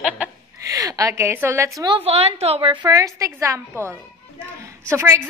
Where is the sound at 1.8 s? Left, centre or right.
Right.